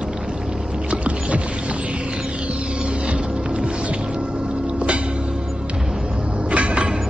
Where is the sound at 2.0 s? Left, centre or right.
Right.